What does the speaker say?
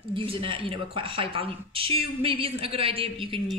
Using a, you know, a quite high value tube maybe isn't a good idea, but you can